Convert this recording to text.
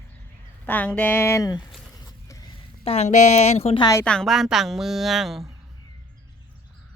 ต่างแดน ต่างแดน คนไทยต่างบ้านต่างเมือง